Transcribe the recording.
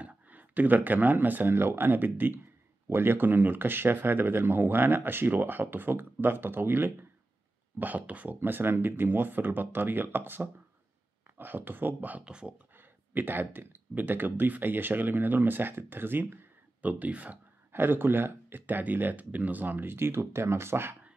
تقدر كمان مثلا لو أنا بدي وليكن إنه الكشاف هذا بدل ما هو هنا أشيله وأحطه فوق، ضغطة طويلة بحطه فوق. مثلا بدي موفر البطارية الأقصى أحطه فوق، بحطه فوق. بتعدل، بدك تضيف أي شغلة من هدول، مساحة التخزين بتضيفها. هذا كلها التعديلات بالنظام الجديد، وبتعمل صح.